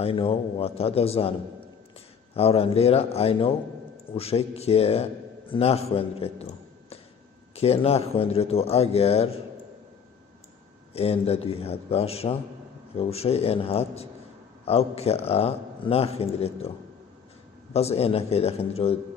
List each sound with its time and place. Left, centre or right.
0.0 s speech: left
2.3 s a man's voice: left
10.9 s speech: left
17.7 s speech: left